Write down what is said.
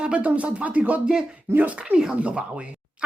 Będą za 2 tygodnie wnioskami handlowały.